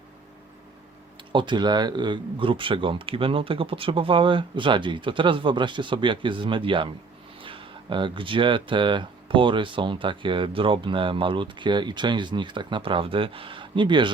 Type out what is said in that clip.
O tyle grubsze gąbki będą tego potrzebowały rzadziej. To teraz wyobraźcie sobie, jak jest z mediami, gdzie te pory są takie drobne, malutkie i część z nich tak naprawdę nie bierze.